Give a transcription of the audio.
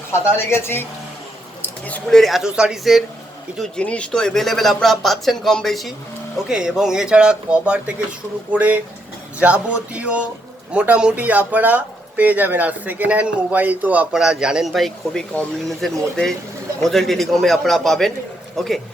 খাতা রেখেছি, স্কুলের অ্যাসেসরিজের কিছু জিনিস তো অ্যাভেলেবেল আপনারা পাচ্ছেন কম বেশি, ওকে। এবং এছাড়া কভার থেকে শুরু করে যাবতীয় মোটামুটি আপনারা পেয়ে যাবেন। আর second hand mobile তো আপনারা জানেন ভাই, খুবই কম রেঞ্জের মধ্যে মোজেল টেলিকমে আপনারা পাবেন, ওকে।